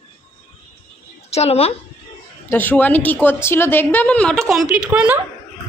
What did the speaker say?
চলো মা। তো সুহানি কি করছিল দেখবে মাম্মা? ওটা কমপ্লিট করে নাও।